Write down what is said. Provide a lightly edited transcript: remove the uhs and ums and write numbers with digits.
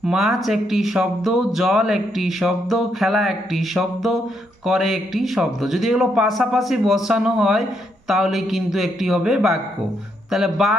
মাছ একটি শব্দ, জল একটি শব্দ, খেলা একটি শব্দ, করে একটি শব্দ। যদি এগুলো পাশাপাশি বসানো হয় তাহলে কিন্তু একটি হবে বাক্য। তাহলে বা।